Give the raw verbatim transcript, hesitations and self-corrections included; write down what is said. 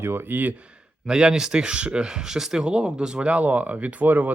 І наявність тих ш- шести головок дозволяло відтворювати.